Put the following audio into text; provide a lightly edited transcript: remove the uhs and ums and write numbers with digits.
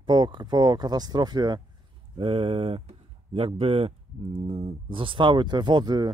Po katastrofie jakby zostały te wody.